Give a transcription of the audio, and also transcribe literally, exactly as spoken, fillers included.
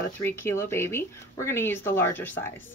A three kilo baby, we're gonna use the larger size.